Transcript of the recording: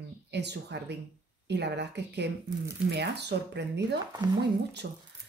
en su jardín. Y la verdad es que me ha sorprendido muy mucho.